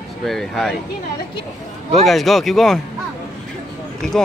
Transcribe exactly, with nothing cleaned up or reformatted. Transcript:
It's very high. Go guys, go. Keep going. Keep going.